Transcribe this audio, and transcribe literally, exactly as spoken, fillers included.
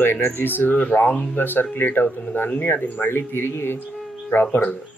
Energies రాంగ్గా circulate అవుతున్న దాన్ని అది మళ్ళీ తిరిగి ప్రాపర్.